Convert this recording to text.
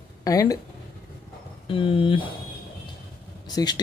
And 60.